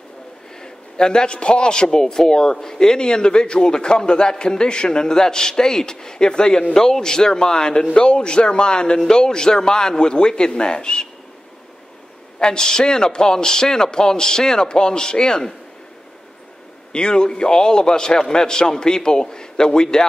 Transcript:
And that's possible for any individual to come to that condition and to that state if they indulge their mind, indulge their mind, indulge their mind with wickedness. And sin upon sin upon sin upon sin. All of us have met some people that we doubt.